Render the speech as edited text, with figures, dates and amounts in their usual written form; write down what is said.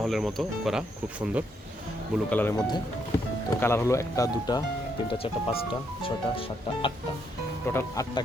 মহলের মতো করা, খুব সুন্দর ব্লু কালারের মধ্যে। তো কালার হলো একটা, দুটা, তিনটা, চারটা, পাঁচটা, ছটা, সাতটা, আটটা, টোটাল আটটা।